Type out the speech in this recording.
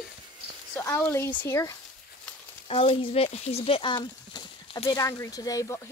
So Owlie's here. Owlie's a bit angry today, but.